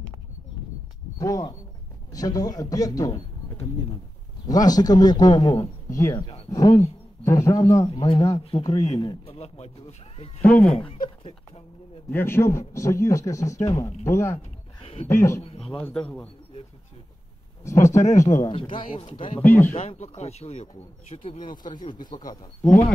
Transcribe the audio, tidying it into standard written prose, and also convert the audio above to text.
Щодо об'єкту, Это мне надо. Власником якому є Фонд державного майна України. Тому, якщо б суддівська система була більш Глаз да глаз. спостережлива, Дай им плакат человеку. Что ты, блин, фотографируешь без плаката? Уважна.